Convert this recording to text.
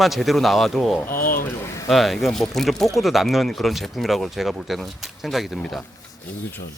제대로 나와도 아, 그죠. 예, 이건 뭐 본전 뽑고도 남는 그런 제품이라고 제가 볼 때는 생각이 듭니다. 너무 괜찮은데.